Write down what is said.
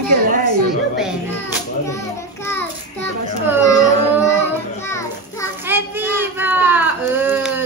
Anche lei. Bene. Oh. Evviva!